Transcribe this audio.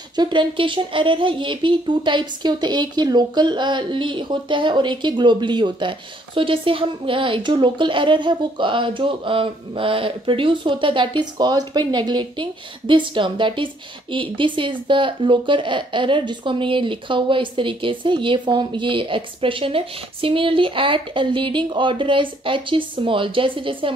जो truncation error है ये भी टू टाइप्स के होते हैं, एक ये लोकली होता है और एक ये ग्लोबली होता है। सो जैसे हम जो लोकल एरर है वो जो प्रोड्यूस होता है that is caused by neglecting this term, that is this is the local error जिसको हमने ये लिखा हुआ है इस तरीके से, ये फॉर्म ये एक्सप्रेशन है। Similarly at leading order as h is small, जैसे जैसे।